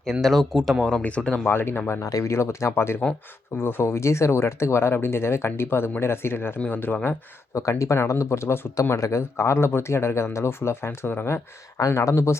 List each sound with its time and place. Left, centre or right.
0.0 s speech: centre
1.0 s speech: centre
1.5 s speech: left
2.0 s speech: left
2.3 s speech: left
7.5 s speech: left
11.9 s speech: left